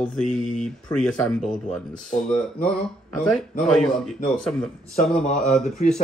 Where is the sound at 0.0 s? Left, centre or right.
Centre.